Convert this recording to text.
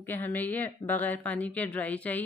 कि हमें ये बग़ैर पानी के ड्राई चाहिए।